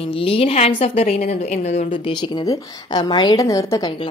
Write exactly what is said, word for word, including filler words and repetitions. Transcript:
Lean hands of the rain എന്നതുകൊണ്ട് ഉദ്ദേശിക്കുന്നത് മഴയുടെ നേർത്ത കൈകൾ.